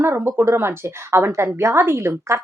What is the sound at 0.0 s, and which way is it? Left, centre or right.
Speech, right.